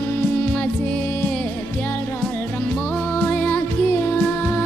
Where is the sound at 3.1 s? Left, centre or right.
Centre.